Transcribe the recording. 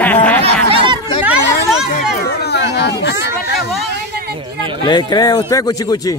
¿Le cree usted, Cuchicuchi?